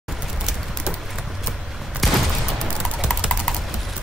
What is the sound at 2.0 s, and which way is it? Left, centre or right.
Fusillade, centre.